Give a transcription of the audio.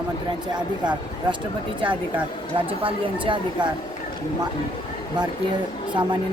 मंत्र्यांचे अधिकार, राष्ट्रपतीचे अधिकार, राज्यपाल यांचे अधिकार, भारतीय सामान्य.